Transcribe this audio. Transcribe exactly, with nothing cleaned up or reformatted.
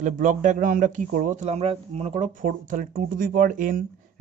তাহলে block diagram আমরা কী করবো? তাহলে আমরা মনে করো ফোর, তাহলে two to the power n।